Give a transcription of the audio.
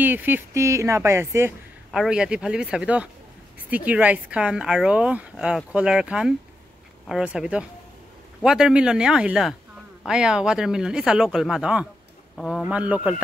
50 ena pai ase. Aro yate phale bi sabi toh sticky rice khan aro kolar khan aro sabi toh watermelon ne ahila. Aya, watermelon isa local ma toh. Oh, man local.